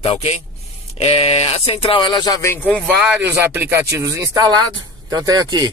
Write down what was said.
Tá ok? A central ela já vem com vários aplicativos instalados. Então tem aqui.